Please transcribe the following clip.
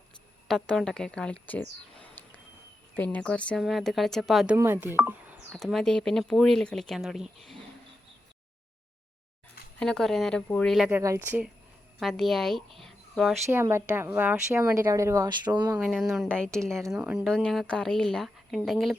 വട്ടത്തോണ്ടൊക്കെ കളിച്ച് പിന്നെ കുറച്ച് സമയം അത് കളിച്ചപ്പോൾ അതും മതിയായി. അത് മതിയായി. പിന്നെ പൂഴിയിൽ കളിക്കാൻ തുടങ്ങി. അങ്ങനെ കുറേ നേരം പൂഴിയിലൊക്കെ കളിച്ച് മതിയായി. വാഷ് ചെയ്യാൻ വേണ്ടിയിട്ട് അവിടെ ഒരു വാഷ് റൂമും അങ്ങനെയൊന്നും ഉണ്ടായിട്ടില്ലായിരുന്നു. ഉണ്ടോയെന്ന് ഞങ്ങൾക്കറിയില്ല. ഉണ്ടെങ്കിൽ.